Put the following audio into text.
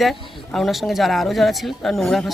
দেয়। আর ওনার সঙ্গে যারা আরও যারা ছিলেন তারা নোংরা ভাষা।